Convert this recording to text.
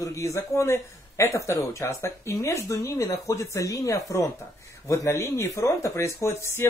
Другие законы. Это второй участок. И между ними находится линия фронта. Вот на линии фронта происходят все